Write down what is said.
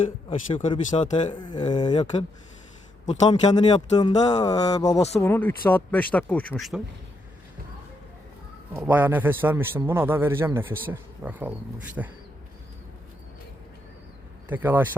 Aşağı yukarı bir saate yakın. Bu tam kendini yaptığında babası bunun 3 saat 5 dakika uçmuştu. Bayağı nefes vermiştim. Buna da vereceğim nefesi. Bakalım işte. Tekrar.